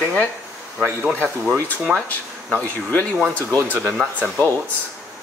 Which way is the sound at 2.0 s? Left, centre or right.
Left.